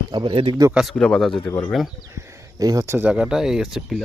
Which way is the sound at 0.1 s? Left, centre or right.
Right.